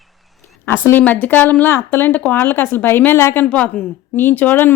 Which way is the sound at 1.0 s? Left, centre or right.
Left.